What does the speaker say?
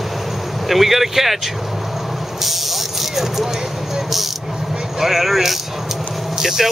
And we got a catch. Oh yeah, there he is. Get that.